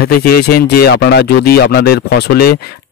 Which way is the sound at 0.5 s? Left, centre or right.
Left.